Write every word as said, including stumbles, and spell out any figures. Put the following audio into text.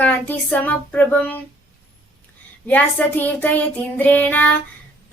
ಕಾಂತಿ ಸಮಪ್ರಭಂ ವ್ಯಾಸತೀರ್ಥಯತೀಂದ್ರೇಣ.